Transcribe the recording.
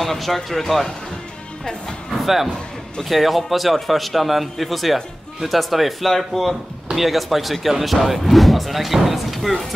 Många försök tror du det tar? 5. 5. Okej, jag hoppas jag har ett första, men vi får se. Nu testar vi. Flare på megasparkcykel, nu kör vi. Alltså den här kicken är så sjukt.